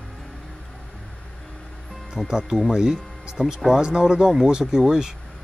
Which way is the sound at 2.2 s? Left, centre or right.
Centre.